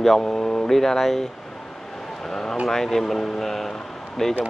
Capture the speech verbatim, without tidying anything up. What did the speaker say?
Vòng đi ra đây. À, hôm nay thì mình đi trong.